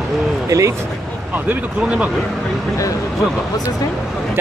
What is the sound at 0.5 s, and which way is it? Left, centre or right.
Speech, right.